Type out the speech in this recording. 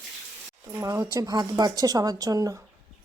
তো মা হচ্ছে ভাত বাড়ছে সবার জন্য।